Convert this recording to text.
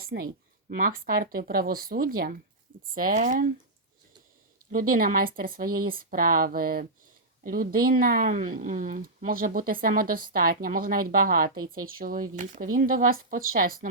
Маг з картою правосуддя — це людина майстер своєї справи, людина може бути самодостатня, може навіть багатий цей чоловік. Він до вас по-чесному.